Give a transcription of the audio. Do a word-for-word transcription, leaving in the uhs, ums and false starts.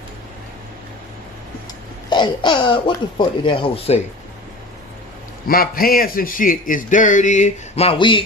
Hey, uh, what the fuck did that hoe say? My pants and shit is dirty. My wig.